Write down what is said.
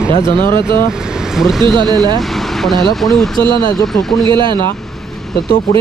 या जनावराचा मृत्यू झालेला आहे, पण ह्याला कोणी उचलला नाही. जो ठोकून गेला आहे ना, तर तो पुढे.